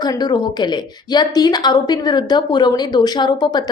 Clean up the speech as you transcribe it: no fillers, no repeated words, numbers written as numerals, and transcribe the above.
खंडू रोहोकेले या तीन आरोपींविरुद्ध पुरवणी दोषारोपपत्र.